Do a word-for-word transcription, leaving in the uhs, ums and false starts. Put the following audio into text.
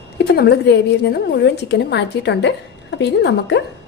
ഇപ്പം നമ്മൾ ഗ്രേവിയിൽ നിന്നും മുഴുവൻ ചിക്കനും മാറ്റിയിട്ടുണ്ട്. അപ്പോൾ ഇനി നമുക്ക്